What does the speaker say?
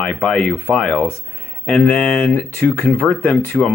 Byuu files, and then to convert them to a